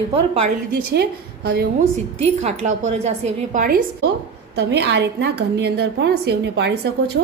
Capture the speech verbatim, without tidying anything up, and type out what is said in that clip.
ઉપર પાડી લીધી છે. હવે હું સીધી ખાટલા ઉપર જ આ સેવને પાડીશ. તો તમે આ રીતના ઘરની અંદર પણ સેવને પાડી શકો છો.